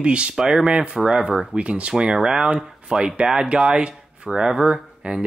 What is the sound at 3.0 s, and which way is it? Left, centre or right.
Speech, centre.